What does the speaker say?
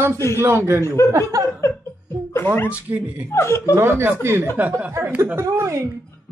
Something long anyway. Long and skinny. Long and skinny. What are you doing?